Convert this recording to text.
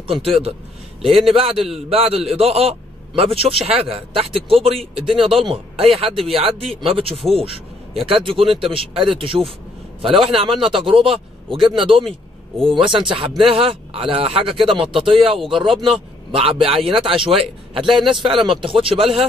ممكن تقدر، لأن بعد الإضاءة ما بتشوفش حاجة تحت الكوبري، الدنيا ضلمة، اي حد بيعدي ما بتشوفهوش، يكاد يكون انت مش قادر تشوفه. فلو إحنا عملنا تجربه وجبنا دومي ومثلا سحبناها على حاجة كده مطاطيه وجربنا مع بعينات عشوائي، هتلاقي الناس فعلا ما بتاخدش بالها.